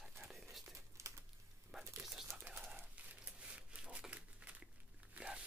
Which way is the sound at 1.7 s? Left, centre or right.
Centre.